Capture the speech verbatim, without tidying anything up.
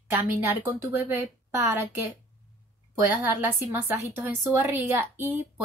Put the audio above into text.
Caminar con tu bebé para que puedas darle así masajitos en su barriga y